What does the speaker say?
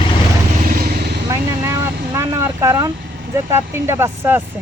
মাইনা না নেওয়ার কারণ যে তার তিনটা বাচ্চা আছে।